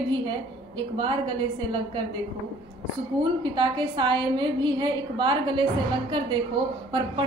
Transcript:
भी है, एक बार गले से लगकर देखो। सुकून पिता के साये में भी है, एक बार गले से लगकर देखो। पर।